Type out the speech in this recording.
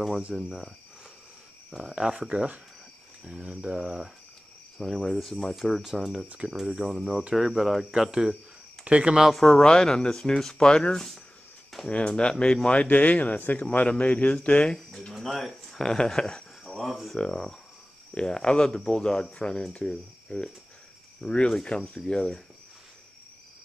One's in Africa. And so anyway, this is my third son that's getting ready to go in the military, but I got to take him out for a ride on this new Spyder, and that made my day, and I think it might have made his day. Made my night. I loved it. So, yeah, I love the Bulldog front end too. It really comes together.